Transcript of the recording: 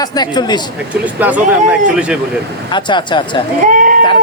না 41? 41 প্লাস হবে, আমরা 41-এ বলি আর কি। আচ্ছা আচ্ছা আচ্ছা। তার।